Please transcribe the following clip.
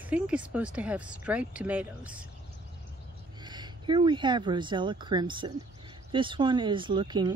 I think is supposed to have striped tomatoes. Here we have Rosella Crimson. This one is looking